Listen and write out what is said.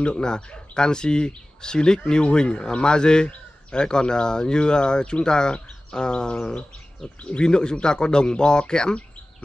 Lượng là canxi, silic, lưu huỳnh, magie. Đấy, còn như chúng ta vi lượng chúng ta có đồng, bo, kẽm.